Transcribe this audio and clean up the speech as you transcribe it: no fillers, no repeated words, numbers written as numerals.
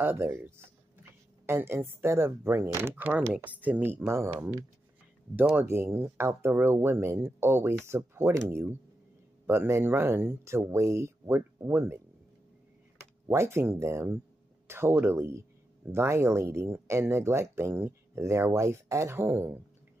others. And instead of bringing karmics to meet mom, dogging out the real women always supporting you, but men run to wayward women, wifing them totally, violating and neglecting their wife at home.